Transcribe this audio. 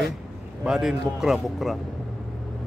Badin bukra bukra.